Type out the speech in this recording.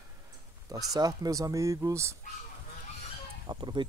Tá certo, meus amigos? Aproveita.